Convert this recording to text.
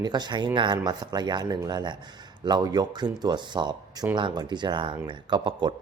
นี่ก็ใช้งานมาสักระยะหนึ่งแล้วแหละ เรายกขึ้นตรวจสอบช่วงล่างก่อนที่จะล้างเนี่ยก็ปรากฏ